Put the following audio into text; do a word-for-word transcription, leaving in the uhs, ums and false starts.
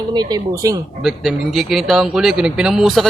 Kumita busing. Break time, gingkikinitaan ko ulit kung nagpinamusa ka.